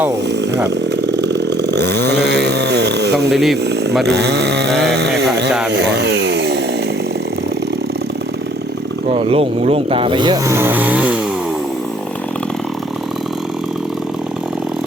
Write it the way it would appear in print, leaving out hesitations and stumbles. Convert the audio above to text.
นะครับ ก็เลยต้องได้รีบมาดูแลให้พระอาจารย์ก่อน ก็โล่งหูโล่งตาไปเยอะนะครับ